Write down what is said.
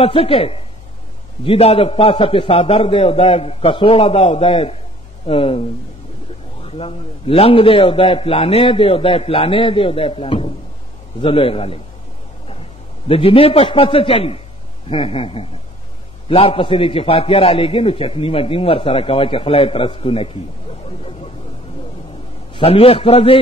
څه کوي؟ جی دا د پاسه په صادر دی او دا کسوړه ده او دا لنګ دی او دا پلانې دی او دا پلانې دی او دا پلانې. زه لوی غلی. د جمعې په شپه څه چلی؟ پلار پسې دی چې فاتحه را لېږي نو چټني مټني ورسره کوه چې خوله یې ترسکونه کړي. 40 ورځې.